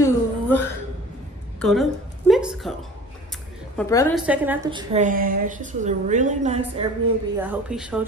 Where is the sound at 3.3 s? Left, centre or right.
Centre.